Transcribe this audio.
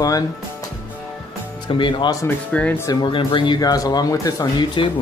Fun. It's gonna be an awesome experience, and we're gonna bring you guys along with us on YouTube.